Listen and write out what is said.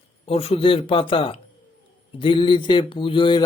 ওষুধের পাতা। দিল্লিতে পুজোয়।